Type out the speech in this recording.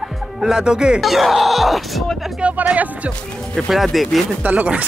La toqué. ¡Dios! ¿Cómo te has quedado para ahí? Has hecho? Espérate, voy a intentarlo con